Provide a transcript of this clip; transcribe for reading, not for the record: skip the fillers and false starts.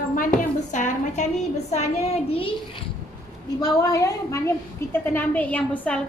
Mana yang besar, macam ni besarnya di bawah ya. Maknanya kita kena ambil yang besar.